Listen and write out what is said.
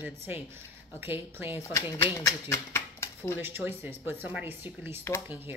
The same. Okay, playing fucking games with you. Foolish choices. But somebody's secretly stalking here.